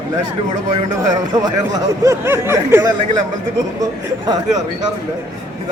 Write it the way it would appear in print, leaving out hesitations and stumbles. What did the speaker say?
അഭിലാഷിന്റെ കൂടെ പോയോണ്ട് വൈറലാവും. ഞങ്ങളല്ലെങ്കിൽ അമ്പലത്തിൽ പോകുമ്പോൾ ആരും അറിയാറില്ല.